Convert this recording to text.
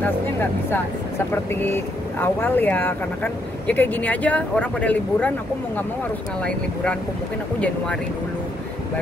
Aktivitasnya nggak bisa seperti awal ya, karena kan ya kayak gini aja orang pada liburan, aku mau nggak mau harus ngalahin liburanku. Mungkin aku Januari dulu.